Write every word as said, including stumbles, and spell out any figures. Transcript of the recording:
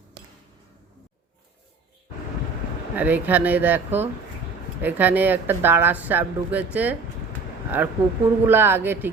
আর এখানে দেখো, এখানে একটা দাঁড়ার সাপ ঢুকেছে, আর কুকুরগুলো আগে ঠিক।